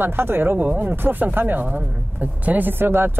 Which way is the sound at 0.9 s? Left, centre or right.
Right.